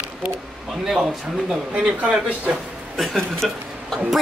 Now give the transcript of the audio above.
막내가 막 잡는다 그러면. 형님 카메라 끄시죠.